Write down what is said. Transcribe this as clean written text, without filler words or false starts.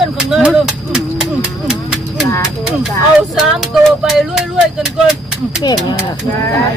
ข้างในเลย สาธุ เอาสามตัวไปรวยๆ กันก่อน เลขหยังล่ะ